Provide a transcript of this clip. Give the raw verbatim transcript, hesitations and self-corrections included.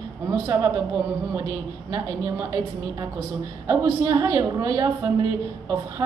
Wɔn nso aba bɛbɔ wɔn ho mmɔden na nneɛma atumi akɔ so. Abusua, ha yɛ Royal Family of.